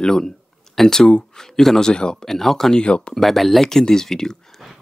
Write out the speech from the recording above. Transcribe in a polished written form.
Alone. And so you can also help. And how can you help? By liking this video.